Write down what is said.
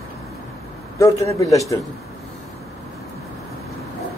Dörtünü birleştirdim.